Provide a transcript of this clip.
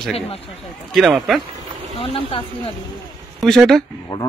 Headmaster সাহেব। কি নাম আপনার? আমার নাম তাসলিমা বিবি। বিষয়টা? ঘটনা।